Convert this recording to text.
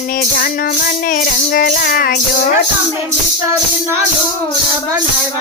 જાનો મને રંગ લાગ્યો. તમે મિસરીના લૂણ બનાવ્યા.